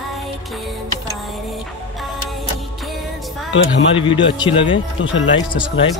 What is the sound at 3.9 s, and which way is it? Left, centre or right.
Speech, centre.